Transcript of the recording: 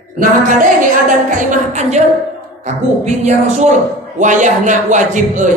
Nah kadenge adan ka imah anjeun? Kakuping ya Rasul. Wayahna wajib euy.